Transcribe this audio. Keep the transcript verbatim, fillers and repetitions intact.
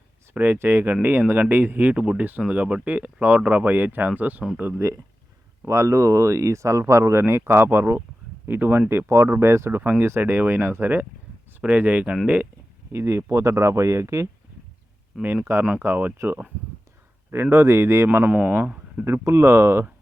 Spray చేయకండి, ఎందుకంటే ఇది హీట్ పుట్టిస్తుంది కాబట్టి ఫ్లవర్ డ్రాప్ అయ్యే ఛాన్సెస్ ఉంటుంది. వాళ్ళు ఈ సల్ఫర్ కానీ కాపరు ఇటువంటి powder based fungicide ఏవైనా సరే స్ప్రే చేయకండి, ఇది పూత డ్రాప్ అయ్యేకి మెయిన్ కారణం కావచ్చు. రెండోది, ఇది మనము డ్రిప్పుల్లో.